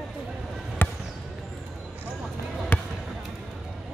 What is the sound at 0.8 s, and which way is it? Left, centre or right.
Basketball bounce, left.